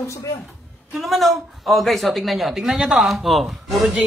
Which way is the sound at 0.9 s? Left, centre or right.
Centre.